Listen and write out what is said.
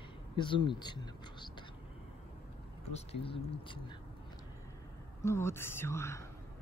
Изумительно просто. Просто изумительно. Ну вот все.